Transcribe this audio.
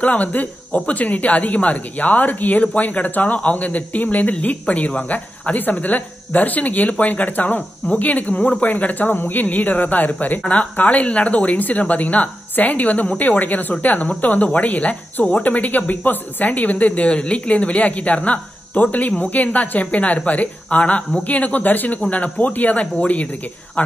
வந்து ஆப்பர்ச்சுனிட்டி அதிகமா இருக்கு. யாருக்கு 7 பாயிண்ட் கிடைச்சாலும் அவங்க இந்த டீம்ல இருந்து லீட் பண்ணிடுவாங்க. அதே சமயத்துல தர்ஷனுக்கு 7 பாயிண்ட் கிடைச்சாலும் முகேனுக்கு 3 பாயிண்ட் கிடைச்சாலும் முகேன் லீடரா தான் இருப்பாரு. ஆனா காலையில் நடந்த ஒரு இன்சிடென்ட் பாத்தீங்கன்னா, சாண்டி வந்து முட்டையை உடைக்கணும்னு சொல்லிட்டு அந்த முட்டை வந்து உடையல. சோ ஆட்டோமேட்டிக்கா பிக் பாஸ் சாண்டி வந்து இந்த லீக்ல இருந்து வெளியாக்கிட்டாருன்னா டோட்டலி முகேன் தான் சாம்பியனா இருப்பாரு. ஆனா முகேனுக்கும் தர்ஷனுக்கும் உண்டான போட்டியா தான் இப்போ ஓடிக்கிட்டு இருக்கு.